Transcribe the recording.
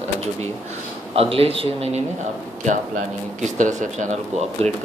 जो भी है। अगले 6 महीने में आपकी क्या प्लानिंग है, किस तरह से आप चैनल को अपग्रेड?